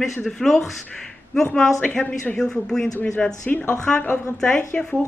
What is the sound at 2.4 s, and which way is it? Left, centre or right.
Speech, centre.